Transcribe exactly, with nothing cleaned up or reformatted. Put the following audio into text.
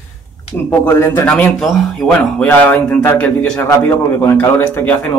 Un poco del entrenamiento y bueno, voy a intentar que el vídeo sea rápido porque con el calor este que hace me